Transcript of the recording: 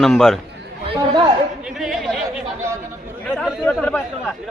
Number.